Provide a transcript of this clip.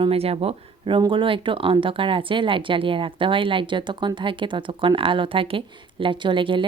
রুমে যাব। রুমগুলো একটু অন্ধকার আছে, লাইট জ্বালিয়ে রাখতে হয়। লাইট যতক্ষণ থাকে ততক্ষণ আলো থাকে, লাইট চলে গেলে।